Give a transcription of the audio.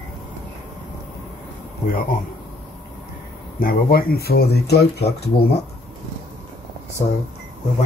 We are on. Now we're waiting for the glow plug to warm up, so we're waiting.